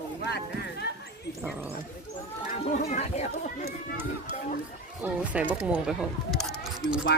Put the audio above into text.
อ๋อ โอ้ ใส่บักม่วงไปพร้อม อยู่บ้าน